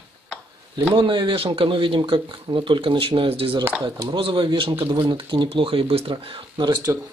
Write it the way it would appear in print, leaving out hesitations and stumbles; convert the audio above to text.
Лимонная вешенка, но видим, как она только начинает здесь зарастать. Там розовая вешенка довольно-таки неплохо и быстро нарастет.